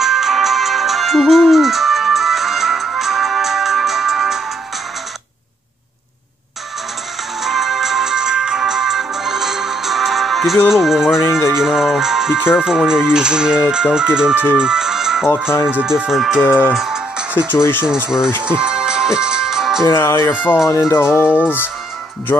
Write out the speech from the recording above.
Woohoo! Give you a little warning that, you know, be careful when you're using it. Don't get into all kinds of different situations where, you know, you're falling into holes.